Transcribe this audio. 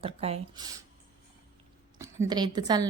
तर काय. तर इथं चाललं.